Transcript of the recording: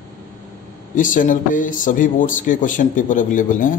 इस चैनल पे सभी बोर्ड्स के question paper available हैं।